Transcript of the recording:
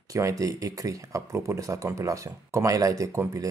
qui ont été écrits à propos de sa compilation, comment il a été compilé.